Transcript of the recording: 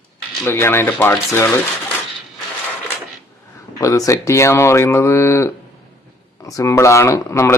ഇതൊക്കെയാണ് അതിന്റെ പാർട്സുകൾ. അപ്പോൾ ഇത് സെറ്റ് ചെയ്യാന്ന് പറയുന്നത് സിമ്പിളാണ്. നമ്മൾ